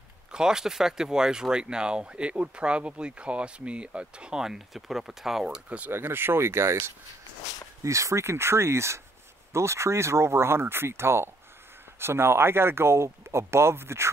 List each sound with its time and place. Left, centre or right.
0.3 s speech: centre
5.9 s speech: right
7.8 s speech: right